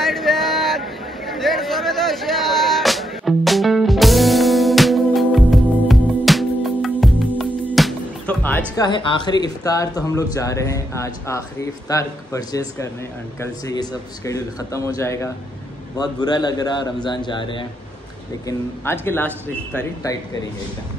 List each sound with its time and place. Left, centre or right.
0.0 s chatter: centre
11.9 s a man's voice: centre